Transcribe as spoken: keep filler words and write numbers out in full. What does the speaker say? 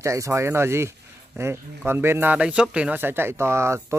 Chạy sòi en giê. Đấy. Còn bên đánh súp thì nó sẽ chạy tò.